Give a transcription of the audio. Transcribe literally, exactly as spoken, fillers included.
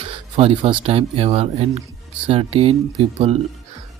For the first time ever, and certain people.